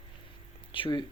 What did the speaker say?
Чую.